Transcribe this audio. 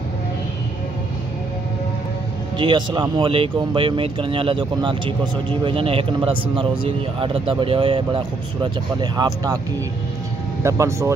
जी अस्सलाम वालेकुम भाई, उम्मीद करने अल्लाह दे हुक्म नाल ठीक हो सो। जी भाई जान, एक नंबर असल नरोजी आर्डर दा बढ़िया होया है, बड़ा खूबसूरत चप्पल है, हाफ टाकी डबल सोल।